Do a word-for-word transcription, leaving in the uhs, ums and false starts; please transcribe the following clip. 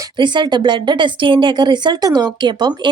Result, blood test ചെയ്യുന്നതിന്റെയൊക്കെ result നോക്കിയപ്പം.